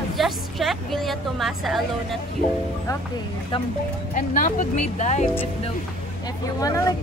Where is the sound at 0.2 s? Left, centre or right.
Centre.